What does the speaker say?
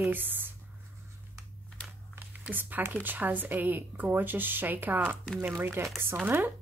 This package has a gorgeous shaker Memorydex on it.